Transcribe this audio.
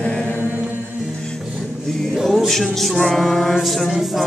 When the oceans rise and